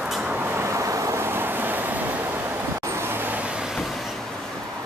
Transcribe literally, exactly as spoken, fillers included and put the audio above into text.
(no speech)